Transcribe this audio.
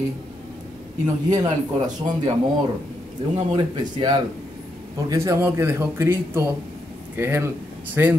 Y nos llena el corazón de amor, de un amor especial, porque ese amor que dejó Cristo, que es el centro.